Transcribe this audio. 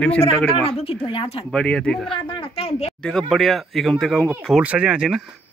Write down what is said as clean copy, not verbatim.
छिन दगड़ी मा। बढ़िया देखा। देखा बढ़िया, इखम देखा उनका फूल सजायां छिन।